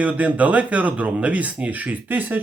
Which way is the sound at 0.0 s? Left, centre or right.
Right.